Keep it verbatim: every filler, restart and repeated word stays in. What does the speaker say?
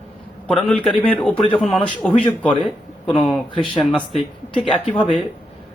কোরআনুল করিমের ওপরে যখন মানুষ অভিযোগ করে, কোনো খ্রিস্টান নাস্তিক, ঠিক একইভাবে।